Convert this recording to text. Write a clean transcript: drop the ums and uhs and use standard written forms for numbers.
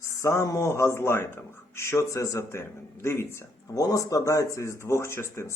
Самогазлайтинг. Що це за термін? Дивіться, воно складається із двох частин.